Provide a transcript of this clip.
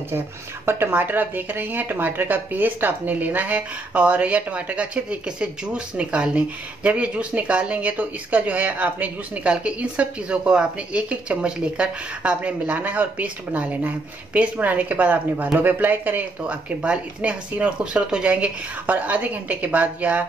जाए। और टमाटर आप देख रहे हैं, टमाटर का पेस्ट आपने लेना है और या टमाटर का अच्छे तरीके से जूस निकाल लें। जब ये जूस निकाल लेंगे तो इसका जो है आपने जूस निकाल के इन सब चीज़ों को आपने एक एक चम्मच लेकर आपने मिलाना है और पेस्ट बना लेना है। पेस्ट बनाने के बाद आपने बालों पे अप्लाई करें तो आपके बाल इतने हसीन और खूबसूरत हो जाएंगे। और आधे घंटे के बाद या